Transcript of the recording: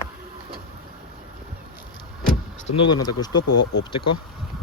Встановлена також топова оптика.